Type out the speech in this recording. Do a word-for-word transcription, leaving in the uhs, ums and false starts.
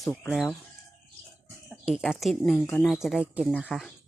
สุกแล้ว อีกอาทิตย์หนึ่งก็น่าจะได้กินนะคะ